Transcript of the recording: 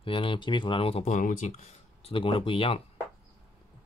就像那个偏皮口上，如果从不同的路径做的功是不一样的。